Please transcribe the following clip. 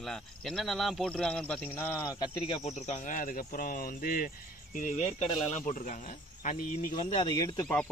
என்னென்னலாம் போட்டிருக்காங்கன்னு பார்த்தீங்கன்னா கத்திரிக்காய் போட்டிருக்காங்க, அதுக்கப்புறம் வந்து இது வேர்க்கடலைலாம் போட்டிருக்காங்க. அண்ட் இன்னைக்கு வந்து அதை எடுத்து பார்ப்போம்.